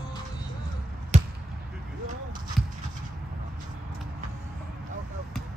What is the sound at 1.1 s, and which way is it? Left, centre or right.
Basketball bounce, centre.